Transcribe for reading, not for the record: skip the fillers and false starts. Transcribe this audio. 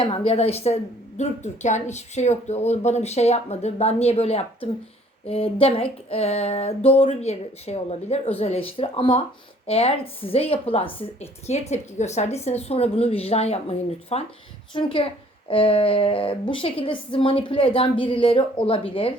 Ya da işte durup dururken hiçbir şey yoktu, o bana bir şey yapmadı, ben niye böyle yaptım demek doğru bir şey olabilir, öz eleştiri. Ama eğer size yapılan, siz etkiye tepki gösterdiyseniz sonra bunu vicdan yapmayın lütfen. Çünkü bu şekilde sizi manipüle eden birileri olabilir.